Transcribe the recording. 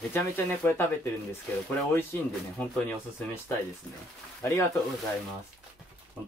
めちゃめちゃね、これ食べてるんですけど、これ美味しいんでね、本当におすすめしたいですね。ありがとうございます。本